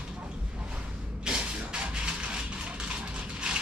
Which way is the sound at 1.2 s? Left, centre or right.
Centre.